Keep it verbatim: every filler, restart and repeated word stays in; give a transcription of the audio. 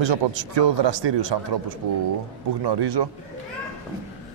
Νομίζω από τους πιο δραστήριους ανθρώπους που, που γνωρίζω.